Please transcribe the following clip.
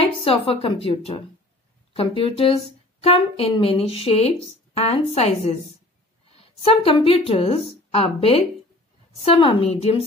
Types of a computer. Computers come in many shapes and sizes. Some computers are big, some are medium.